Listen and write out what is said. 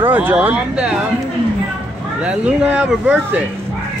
On, John. Calm down. Let Luna have her birthday.